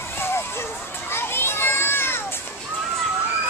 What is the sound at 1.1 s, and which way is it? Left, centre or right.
Children playing, left.